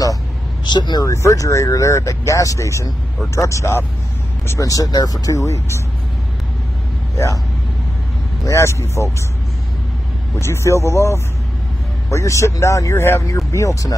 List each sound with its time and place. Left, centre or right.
0.7 s speech: left
1.0 s speech: left
8.5 s speech: left
10.4 s speech: left